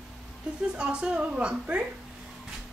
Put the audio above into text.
This is also a romper.